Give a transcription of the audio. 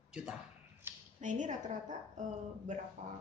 Juta. Nah, ini rata-rata berapa?